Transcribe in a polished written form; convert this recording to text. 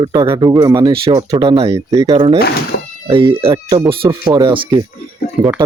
টাকাটুকু মানে সে অর্থটা নাই। তো এই কারণে এই একটা বছর পরে আজকে ঘরটা।